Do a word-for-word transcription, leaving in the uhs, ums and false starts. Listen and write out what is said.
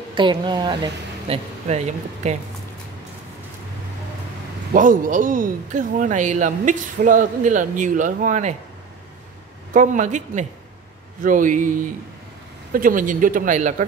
Keng anh em. Này, cái này giống cúc keng. Wow, ừ, cái hoa này là mix flower, có nghĩa là nhiều loại hoa này. Có magic này. Rồi nói chung là nhìn vô trong này là có.